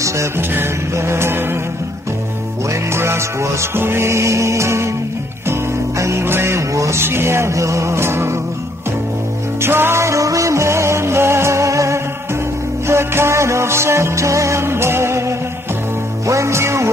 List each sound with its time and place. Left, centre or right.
0.4 s music: right
2.7 s music: right
5.5 s speech: right
9.6 s music: right